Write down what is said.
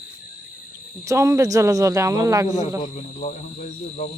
জমবে জলে জলে আমার লাগছিল। পড়বে না, এখন লবণ।